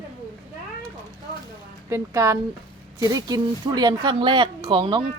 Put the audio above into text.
เป็นการจะได้กินทุเรียนครั้งแรกของน้อง